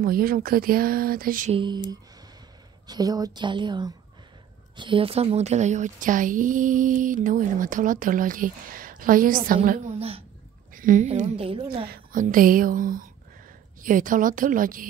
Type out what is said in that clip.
Mà nhớ trong cơ thì ta chỉ cho cha liền cho sao mong thế là do chạy nấu là mà thâu lót từ lo gì lo như sáng là ổn định giờ thâu lót từ lo gì.